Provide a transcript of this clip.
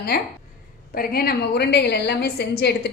பாருங்க, நம்ம உருண்டைகள் எல்லாமே செஞ்சு எடுத்துட்டு.